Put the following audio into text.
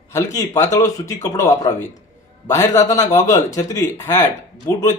हलकी, पातळ व सुती कपडे वापरावेत. बाहेर जाताना गॉगल, छत्री, हॅट, बूट व.